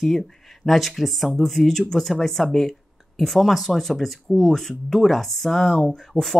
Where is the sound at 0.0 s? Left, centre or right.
Centre.